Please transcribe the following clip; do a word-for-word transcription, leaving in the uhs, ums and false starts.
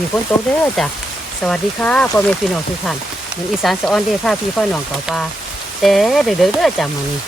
มีฝนตกเด้อจ้ะสวัสดีค่ะพ่อแม่พี่น้องทุกท่านมันอีสานสะออนเด้อพาพี่พ่อน้องเขาปลาแต่เด็กๆเด้อจ้ะมื้อนี้